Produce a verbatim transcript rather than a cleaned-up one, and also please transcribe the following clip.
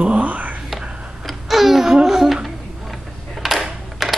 Are.